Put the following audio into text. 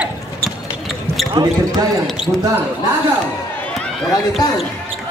To Mr. Giant, Bundang, Nagaw. Nakalitan.